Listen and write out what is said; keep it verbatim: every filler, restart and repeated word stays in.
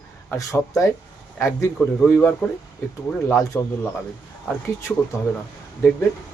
আর সপ্তাহে একদিন করে রবিবার করে একটু করে লাল চন্দন লাগাবেন, আর কিচ্ছু করতে হবে না, দেখবেন।